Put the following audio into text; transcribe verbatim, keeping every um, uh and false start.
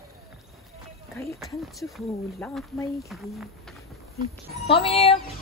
गाली खान्छु होला मैले। मम्मी।